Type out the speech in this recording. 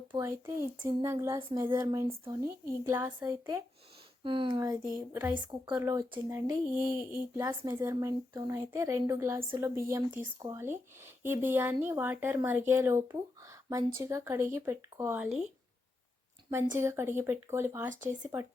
అయితే ఈ చిన్న గ్లాస్ మెజర్మెంట్స్తోని ఈ గ్లాస్ అయితే ఇది రైస్ కుక్కర్లో వచ్చిందండి. ఈ గ్లాస్ మెజర్మెంట్తో అయితే 2 గ్లాసుల బియ్యం తీసుకోవాలి. ఈ బియ్యాన్ని వాటర్ మరిగేలోపు మంచిగా కడిగి పెట్టుకోవాలి. వాష్ చేసి.